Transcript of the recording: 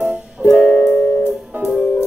(no speech)